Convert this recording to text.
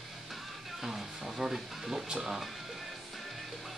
Oh, I've already looked at that.